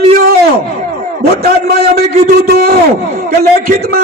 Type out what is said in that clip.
લ્યો. બોટાદમાં અમે કીધું તું કે લેખિતમાં.